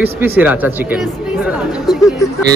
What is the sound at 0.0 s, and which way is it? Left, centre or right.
A man's voice, centre.